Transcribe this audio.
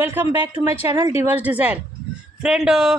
Welcome back to my channel Diva's Desire. Friend,